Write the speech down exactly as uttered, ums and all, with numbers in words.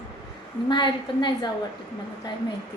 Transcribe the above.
आणि माहेरी पण नाही जाऊ वाटत मला, काय माहिती.